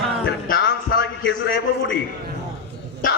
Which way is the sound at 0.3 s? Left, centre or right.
Left.